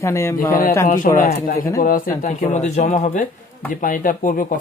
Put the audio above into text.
এখানে টাঙ্কি করা আছে, করা আছে, ট্যাঙ্কির মধ্যে জমা হবে, যে পানিটা পড়বে।